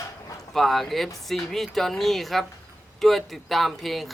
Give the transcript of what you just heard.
ฝาก FC พี่จอนนี่ครับ ช่วยติดตามเพลง